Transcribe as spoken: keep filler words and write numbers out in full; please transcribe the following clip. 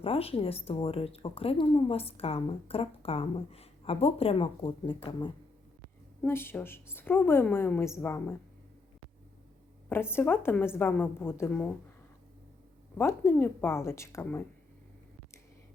Зображення створюють окремими мазками, крапками або прямокутниками. Ну що ж, спробуємо і ми з вами. Працювати ми з вами будемо ватними паличками.